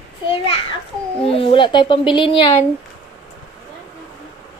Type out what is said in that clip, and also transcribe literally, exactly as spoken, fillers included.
Sira ako. Mm, wala tayo pambili niyan.